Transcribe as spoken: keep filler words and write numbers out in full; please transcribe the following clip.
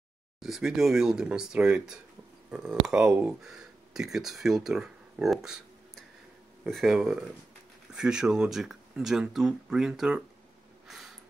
This video will demonstrate uh, how ticket filter works. We have a FutureLogic Gen two printer.